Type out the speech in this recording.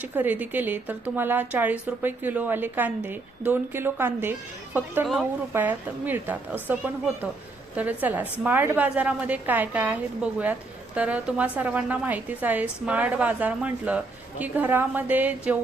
खरेदी केली तर तुम्हाला 40 रुपये किलोवाले कांदे, 2 किलो कांदे फक्त 9 रुपयात मिळतात, असं पण होतं. तर चला, स्मार्ट बाजारामध्ये काय काय आहेत बघूयात. तर तुम्हा सर्वांना माहितीच आहे, स्मार्ट बाजार म्हटलं की घरामध्ये जेवढ